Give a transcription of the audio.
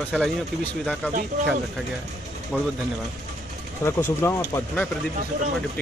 सैलानियों की भी सुविधा का भी ख्याल रखा गया है। बहुत बहुत धन्यवाद। सर, आपको शुभ नाम और पद? मैं प्रदीप विश्वकर्मा, डिप्टी।